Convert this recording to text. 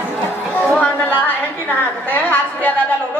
ओ अंदला है कि ना ते आज दादा लोगो।